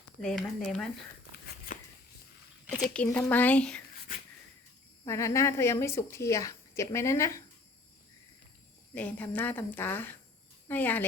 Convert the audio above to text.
เลมันเลมัน จะกินทำไม บานาน่าเธอยังไม่สุกทีอะเจ็บไหมนั่นนะ เลนทำหน้าทำตา น่ายาเล